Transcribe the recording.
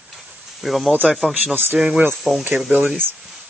We have a multifunctional steering wheel with phone capabilities.